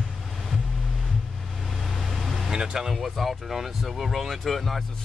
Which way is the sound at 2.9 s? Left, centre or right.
Centre.